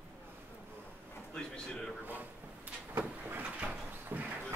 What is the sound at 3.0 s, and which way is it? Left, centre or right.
Vehicle, right.